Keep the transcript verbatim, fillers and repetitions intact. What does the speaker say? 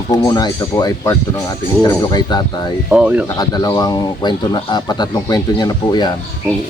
Po muna, ito po ay part two ng ating interview kay tatay. Oo, yun. Nakadalawang kwento na, ah, patatlong kwento niya na po yan. Oo.